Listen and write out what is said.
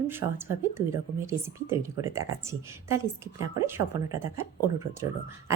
সহজভাবে দুই রকমের রেসিপি তৈরি করে দেখাচ্ছি, তাহলে স্কিপ না করে সম্পূর্ণটা দেখার অনুরোধ রইল। আর